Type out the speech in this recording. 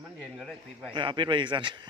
มันเย็นก็เลยปิดไว้ เออเอาปิดไว้อีกสัน